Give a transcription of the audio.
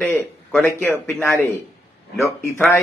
കൊലയ്ക്ക് പിന്നാലെ.